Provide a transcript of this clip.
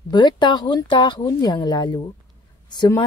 Bertahun-tahun yang lalu, semasa